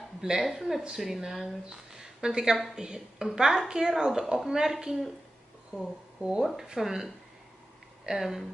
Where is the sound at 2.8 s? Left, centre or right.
Centre.